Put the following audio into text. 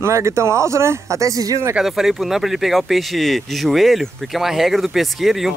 Não ergue tão alto, né? Até esses dias, né, cara? Eu falei pro Nan pra ele pegar o peixe de joelho, porque é uma regra do pesqueiro e um